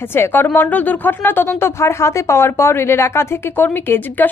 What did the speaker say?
করমণ্ডল দুর্ঘটনা তদন্ত ভার হাতে পাওয়ার পর রেলের একাধিক কর্মীকে জিজ্ঞাসা।